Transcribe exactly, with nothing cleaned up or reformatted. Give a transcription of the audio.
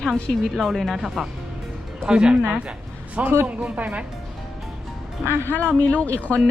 ทั้งชีวิตเราเลยนะทักอะ เข้าใจ คุ้มนะ เข้าใจสองคนขึ้นไปไหม มาถ้าเรามีลูกอีกคน